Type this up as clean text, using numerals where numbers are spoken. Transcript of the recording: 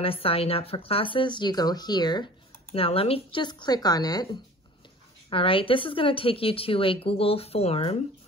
To sign up for classes, you go here. Now let me just click on it. All right, this is going to take you to a Google form.